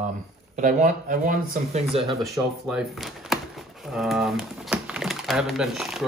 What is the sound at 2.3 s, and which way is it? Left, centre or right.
Speech, centre.